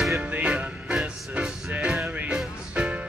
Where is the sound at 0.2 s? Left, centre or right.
Right.